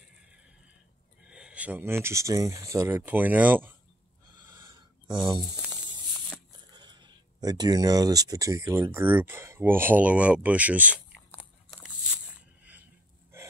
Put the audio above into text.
Something interesting I thought I'd point out. I do know this particular group will hollow out bushes.